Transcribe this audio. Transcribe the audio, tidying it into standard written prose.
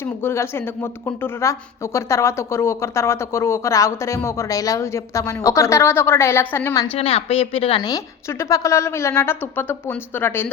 ముగ్గురు కలిసి ఎందుకు మొత్తుకుంటుర్రా? ఒకరి తర్వాత ఒకరు, ఒకరి తర్వాత ఒకరు, ఒకరు ఆగుతారేమో ఒకరు డైలాగులు చెప్తామని, ఒకరి తర్వాత ఒకరు డైలాగ్స్ అన్ని మంచిగానే అప్ప చెప్పిర్రు. కానీ చుట్టుపక్కల వాళ్ళు వీళ్ళనట తుప్ప తుప్పు ఉంచుతురట. ఎందుకు?